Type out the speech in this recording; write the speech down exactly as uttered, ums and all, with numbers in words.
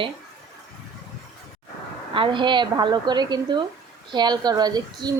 আর হ্যাঁ, ভালো করে কিন্তু খেয়াল করো যে কি।